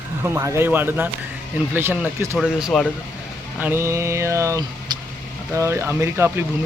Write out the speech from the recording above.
महागाई वाढणार, इन्फ्लेशन नक्कीच थोडे दिवस वाढत. आणि आता अमेरिका आपली भूमी.